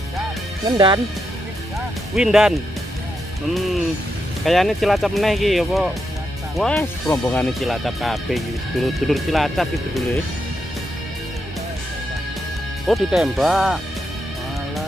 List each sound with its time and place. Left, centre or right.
0.7 s speech: centre
2.1 s speech: centre
4.5 s speech: centre
12.8 s speech: centre